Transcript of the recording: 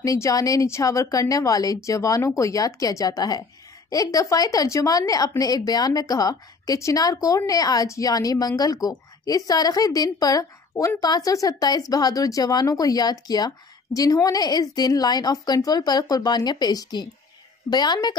अपनी जानें निछावर करने वाले जवानों को याद किया जाता है। एक दफाई तर्जुमान ने अपने एक बयान में कहा कि चिनार कोर ने आज यानी मंगल को इस तारीखी दिन पर उन 527 बहादुर जवानों को याद किया जिन्होंने इस दिन line of control पर कुर्बानियां पेश की। बयान में।